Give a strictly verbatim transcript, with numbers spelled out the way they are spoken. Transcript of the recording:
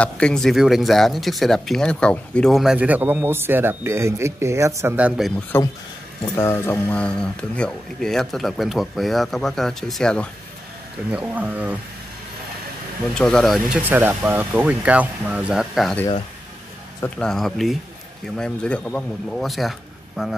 Kênh review đánh giá những chiếc xe đạp chính hãng nhập khẩu. Video hôm nay giới thiệu các bác mẫu xe đạp địa hình ích đê ét Sandan bảy một không, một uh, dòng uh, thương hiệu ích đê ét rất là quen thuộc với uh, các bác uh, chơi xe rồi. Thương hiệu uh, luôn cho ra đời những chiếc xe đạp uh, cấu hình cao mà giá cả thì uh, rất là hợp lý. Thì hôm nay em giới thiệu các bác một mẫu xe mang